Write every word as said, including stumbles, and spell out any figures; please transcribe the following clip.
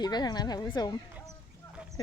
ไปทางนั้นค่ะผู้ชม.